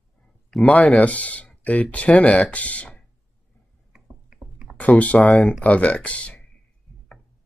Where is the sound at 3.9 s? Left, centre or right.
Centre.